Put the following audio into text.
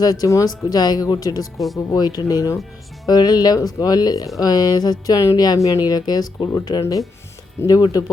സച്ചുമോൻ ചായയൊക്കെ കുടിച്ചിട്ട് സ്കൂൾക്ക് പോയിട്ടുണ്ടായിരുന്നു. അവരെല്ലാം സച്ചു ആണെങ്കിലും യാമി ആണെങ്കിലൊക്കെ സ്കൂൾ വിട്ടുകൊണ്ട് എന്റെ വീട്ടിൽ.